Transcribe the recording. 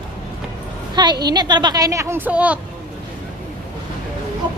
Hay, init ra ba kay ni akong suot?